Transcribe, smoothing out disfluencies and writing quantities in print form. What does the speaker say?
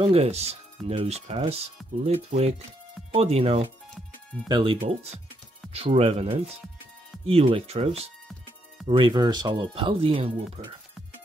Fungus, Nosepass, Litwick, Audino, Bellibolt, Trevenant, Eelektross, Reverse Holo Paldean Wooper.